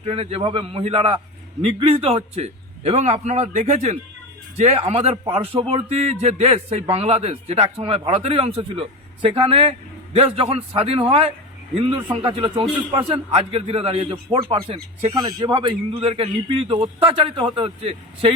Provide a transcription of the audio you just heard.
ট্রেনে যেভাবে মহিলারা নিগৃহীত হচ্ছে, এবং আপনারা দেখেছেন যে আমাদের পার্শ্ববর্তী যে দেশ, সেই বাংলাদেশ, যেটা একসময় ভারতেরই অংশ ছিল, সেখানে দেশ যখন স্বাধীন হয় হিন্দুর সংখ্যা ছিল 34%, আজকের দিনে দাঁড়িয়েছে 4%। সেখানে যেভাবে হিন্দুদেরকে নিপীড়িত অত্যাচারিত হতে হচ্ছে, সেই।